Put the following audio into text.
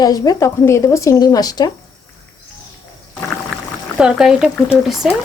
আসবে তখন দিয়ে দেবো চিংড়ি মাছটা। তরকারিটা ফুটে উঠেছে।